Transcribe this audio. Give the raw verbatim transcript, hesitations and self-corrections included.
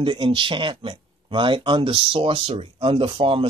Enchantment, right? Under sorcery, under pharmaceutical.